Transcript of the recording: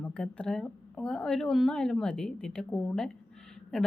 നമുക്കെത്ര ഒരു ഒന്നായാലും മതി. ഇതിന്റെ കൂടെ.